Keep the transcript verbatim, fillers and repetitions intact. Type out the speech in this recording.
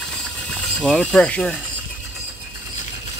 A lot of pressure.